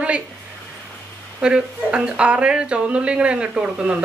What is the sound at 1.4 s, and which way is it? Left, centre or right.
Speech, centre.